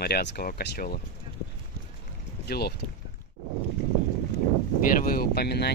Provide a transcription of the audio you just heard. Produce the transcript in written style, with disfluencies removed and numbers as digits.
Мариацкого костела. Делов-то. Первые упоминания.